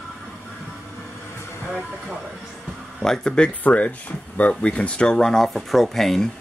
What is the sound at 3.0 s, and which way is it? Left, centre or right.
Speech, centre.